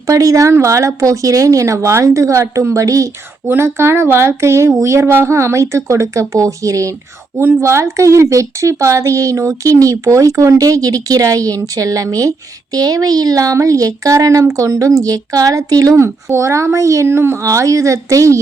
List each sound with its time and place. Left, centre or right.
0.1 s speech: right
3.4 s speech: right
7.3 s speech: right
16.0 s speech: right